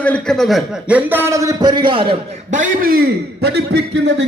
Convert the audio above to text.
നിൽക്കുന്നത്. എന്താണ് അതിന് പരിഹാരം? ബൈബിൾ പഠിപ്പിക്കുന്നത്.